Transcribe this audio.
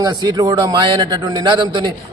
సీట్లు కూడా మాయనేటటువంటి నినాదంతో.